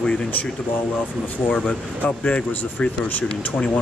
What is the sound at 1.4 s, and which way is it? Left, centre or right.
Speech, left.